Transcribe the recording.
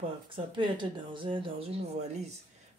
Ça peut être dans une valise.